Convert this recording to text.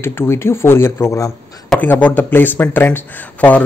To VTU 4-year program. Talking about the placement trends for